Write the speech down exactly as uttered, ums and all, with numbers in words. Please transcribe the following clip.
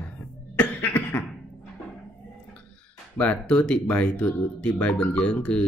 បាទ តួទីបី តួទីបីរបស់យើងគឺ